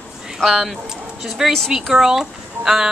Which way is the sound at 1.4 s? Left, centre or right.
Centre.